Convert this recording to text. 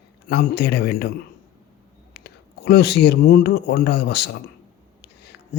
நாம் தேட வேண்டும். கொலோசியர் 3:1 வசனம்.